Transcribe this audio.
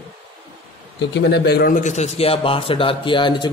क्योंकि मैंने बैकग्राउंड में किस तरह से किया, बाहर से डार्क किया, नीचे।